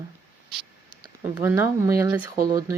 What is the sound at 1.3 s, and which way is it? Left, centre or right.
Speech, centre.